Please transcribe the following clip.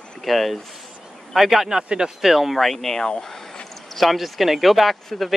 Because I've got nothing to film right now. So I'm just gonna go back to the